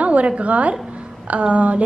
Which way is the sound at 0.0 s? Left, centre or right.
Right.